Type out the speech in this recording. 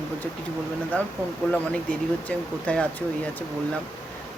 বলছে কিছু বলবে না। তারপর ফোন করলাম, অনেক দেরি হচ্ছে, আমি কোথায় আছো এই আছে বললাম।